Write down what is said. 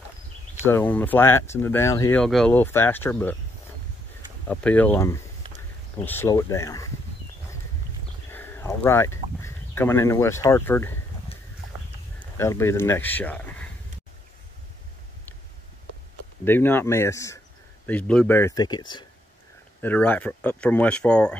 So on the flats and the downhill, go a little faster, but uphill, I'm gonna slow it down. All right, coming into West Hartford, that'll be the next shot. Do not miss these blueberry thickets that are right up from West